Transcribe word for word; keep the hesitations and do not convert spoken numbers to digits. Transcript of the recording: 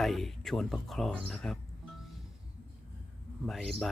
ชวนประคองนะครับ ใบ